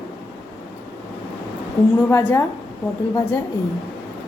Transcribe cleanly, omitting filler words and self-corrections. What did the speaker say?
কুমড়ো ভাজা, পটল ভাজা, এই।